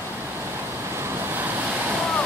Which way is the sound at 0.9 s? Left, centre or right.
Right.